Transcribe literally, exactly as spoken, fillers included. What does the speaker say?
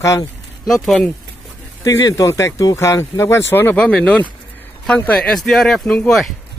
Khang แล้วทวนติ้งจินตวงแตกตูkhangนักวันสวนนะบ้าเมนุนทั้งแต่ S D R F นุ่งกวย。